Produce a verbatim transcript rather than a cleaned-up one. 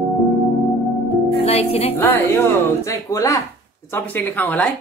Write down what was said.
ल एकछिन है। ल यो चाहिँ कोला चपिसेकले खाउँ होला है।